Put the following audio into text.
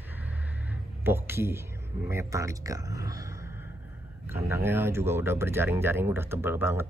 Poki Metallica. Kandangnya juga udah berjaring-jaring, udah tebel banget.